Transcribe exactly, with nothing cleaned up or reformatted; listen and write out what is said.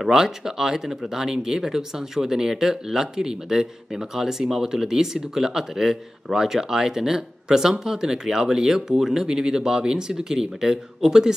රාජ්‍ය ආයතන ප්‍රධානීන්ගේ වැටුප් සංශෝධනයට ලක් කිරීමද මෙම කාල සීමාව තුළදී සිදු කළ අතර රාජ්‍ය ආයතන ප්‍රසම්පාදන ක්‍රියාවලිය පූර්ණ විනිවිදභාවයෙන් සිදු කිරීමට උපදෙස්.